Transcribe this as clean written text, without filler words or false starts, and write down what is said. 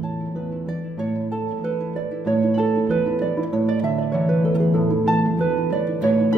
(no speech)